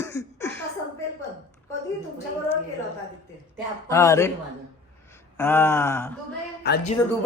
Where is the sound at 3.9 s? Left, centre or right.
Centre.